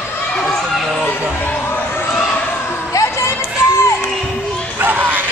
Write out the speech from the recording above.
I said no, I'm not. Go, Jameson!